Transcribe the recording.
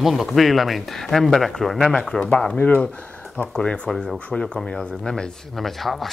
Mondok véleményt emberekről, nemekről, bármiről, akkor én farizeus vagyok, ami azért nem egy hálás.